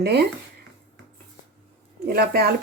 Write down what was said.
ఇలా పేల.